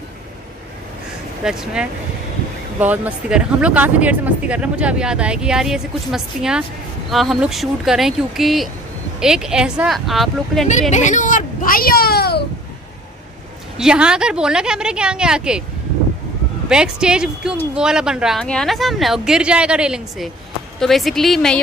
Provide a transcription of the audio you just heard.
सच में बहुत मस्ती कर रहे हैं हम लोग, काफ़ी देर से मस्ती कर रहे हैं। मुझे अभी याद आया कि यार ये ऐसे कुछ मस्तियाँ हम लोग शूट कर रहे हैं क्योंकि एक ऐसा आप लोग के लिए एंटरटेनमेंट। मेरे बहनों और भाइयों, यहाँ अगर बोलना कैमरे के आगे आके बैक स्टेज क्यों वो वाला बन रहा है, आगे आना सामने और गिर जाएगा रेलिंग से। तो बेसिकली मैं ये।